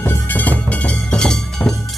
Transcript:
(no speech)